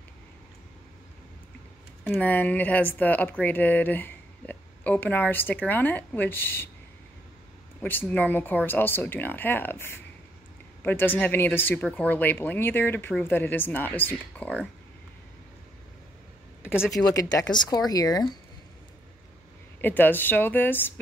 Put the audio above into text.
And then it has the upgraded OpenR sticker on it, which the normal cores also do not have. But it doesn't have any of the Supercore labeling either to prove that it is not a Supercore. Because if you look at Deka's core here, it does show this.